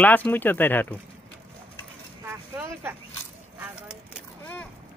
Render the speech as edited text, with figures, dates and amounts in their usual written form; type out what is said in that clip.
Glass મૂક્યો તારે હાટું.